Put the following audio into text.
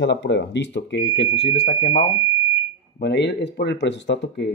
La prueba, listo, que el fusible está quemado. Bueno, ahí es por el presostato que